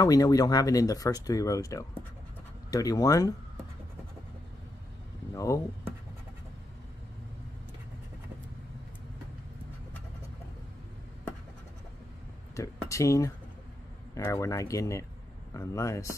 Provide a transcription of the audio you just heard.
We know we don't have it in the first three rows though. 31. No. 13. All right, we're not getting it unless.